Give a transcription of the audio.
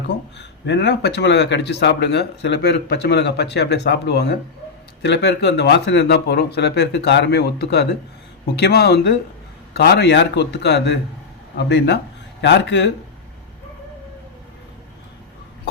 இருக்கும். வேணும்னா பச்சை மிளகாய் கடித்து சாப்பிடுங்க. சில பேர் பச்சை மிளகாய் பச்சை அப்படியே சாப்பிடுவாங்க. சில பேருக்கு அந்த வாசனை இருந்தால் போதும். சில பேருக்கு காரமே ஒத்துக்காது. முக்கியமாக வந்து காரம் யாருக்கு ஒத்துக்காது அப்படின்னா, யாருக்கு